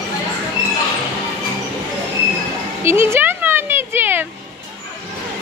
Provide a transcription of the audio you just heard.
İnecek mi anneciğim?